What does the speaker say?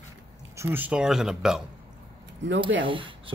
Two stars and a bell. No bell. So.